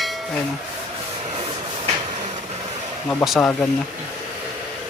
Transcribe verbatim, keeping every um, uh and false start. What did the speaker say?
Ayan o. Nabasagan na.